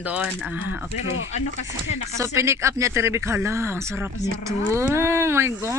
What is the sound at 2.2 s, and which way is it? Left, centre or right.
A man's voice, centre.